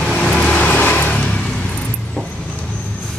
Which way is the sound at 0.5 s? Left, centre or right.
Left.